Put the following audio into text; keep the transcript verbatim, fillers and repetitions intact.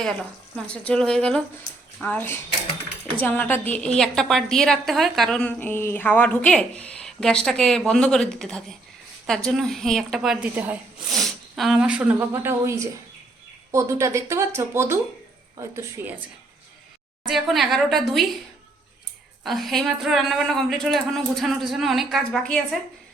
গেল মাছের ঝোল হয়ে গেল। আর এই জানলাটা দিয়ে এই একটা পার্ট দিয়ে রাখতে হয়, কারণ এই হাওয়া ঢুকে গ্যাসটাকে বন্ধ করে দিতে থাকে, তার জন্য এই একটা পার্ট দিতে হয়। আর আমার সোনা বাবাটা ওই যে পদুটা দেখতে পাচ্ছ, পদু হয়তো শুয়ে আছে। আজ এখন এগারোটা দুই, এইমাত্র রান্নাবান্না কমপ্লিট হলো, এখনও গুছানো টুছানো অনেক কাজ বাকি আছে।